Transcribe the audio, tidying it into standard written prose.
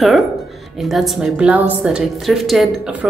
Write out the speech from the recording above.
And that's my blouse that I thrifted from.